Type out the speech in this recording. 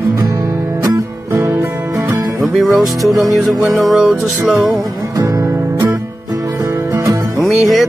We'll be roast to the music when the roads are slow. When we hit